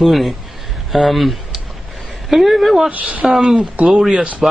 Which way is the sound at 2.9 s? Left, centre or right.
Right.